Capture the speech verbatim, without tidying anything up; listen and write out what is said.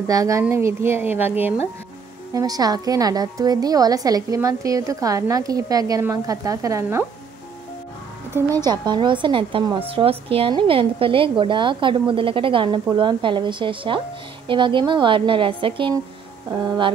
හදාගන්න විදිය, ඒ වගේම මෙම ශාකය නඩත්තුවේදී ඔයාලා සැලකිලිමත් විය යුතු කාරණා කිහිපයක් ගැන මම කතා කරන්නම්. ඉතින් මේ ජපන් රෝස නැත්නම් මොස් රෝස් කියන්නේ වෙළඳපොලේ ගොඩාක් අඩු මුදලකට ගන්න පුළුවන් පැළ විශේෂයක්. ඒ වගේම වර්ණ රැසකින්.